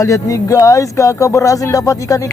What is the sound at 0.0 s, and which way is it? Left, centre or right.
Speech, left.